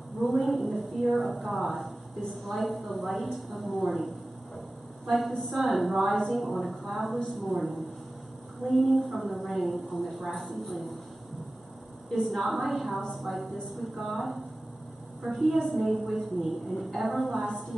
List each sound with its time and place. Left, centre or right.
0.2 s a woman's voice: centre
5.0 s a woman's voice: centre
12.1 s a woman's voice: centre